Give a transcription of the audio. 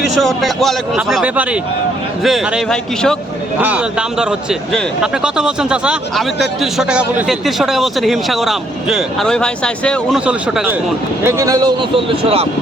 300 টাকা। ওয়ালাইকুম সালাম। আপনি ব্যাপারী? জি। আর এই ভাই কৃষক। হ্যাঁ। দাম দর হচ্ছে। জি। আপনি কত বলছেন চাচা? আমি 3300 টাকা বলেছি। 3300 টাকা বলছেন হিমসাগর আম। জি। আর ওই ভাই চাইছে 3900 টাকা মন। এখানে হলো 3900 আম।